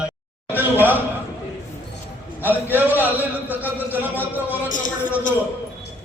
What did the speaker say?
ಇಲ್ವಾ? ಅದು ಕೇವಲ ಅಲ್ಲಿರ್ತಕ್ಕಂಥ ಜನ ಮಾತ್ರ ಹೋರಾಟ ಮಾಡಿರೋದು.